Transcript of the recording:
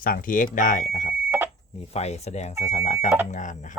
สั่ง TX ได้นะครับ มีไฟแสดงสถานะการทำงานนะครับ